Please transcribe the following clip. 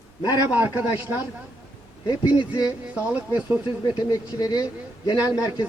Merhaba arkadaşlar. Hepinizi Sağlık ve Sosyal Hizmet Emekçileri Genel Merkezi.